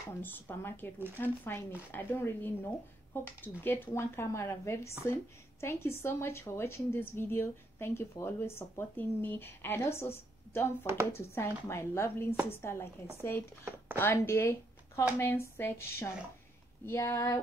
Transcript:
On supermarket, we can't find it. I don't really know. Hope to get one camera very soon. Thank you so much for watching this video. Thank you for always supporting me, and also don't forget to thank my lovely sister, like I said, on the comment section. Yeah.